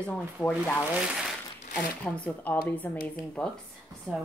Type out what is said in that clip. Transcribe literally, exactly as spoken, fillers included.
It's only forty dollars, and it comes with all these amazing books. So.